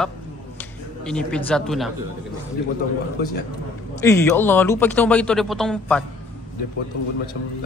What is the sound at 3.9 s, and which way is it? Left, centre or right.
A man's voice, centre.